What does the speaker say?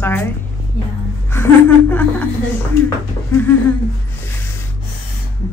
Sorry. Yeah.